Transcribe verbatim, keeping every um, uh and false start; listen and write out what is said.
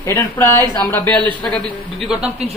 এটার প্রাইস আমরা বিয়াল্লিশশো টাকা বিক্রি করতাম, তিনশো।